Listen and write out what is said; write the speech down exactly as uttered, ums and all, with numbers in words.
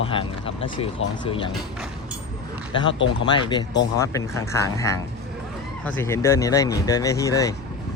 ห้างนะครับมาซื้อของซื้อหยัง แต่เขาตรงเขามาอีกดิตรงเขามาเป็นข้างๆห้าง เขาสิเห็นเดินนี้เลยนี่เดินเวทีเลย